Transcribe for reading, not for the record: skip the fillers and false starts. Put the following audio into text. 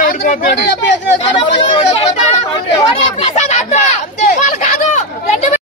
కాదు.